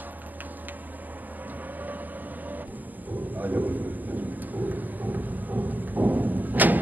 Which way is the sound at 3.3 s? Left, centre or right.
Right.